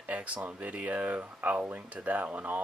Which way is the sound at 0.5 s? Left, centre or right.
Right.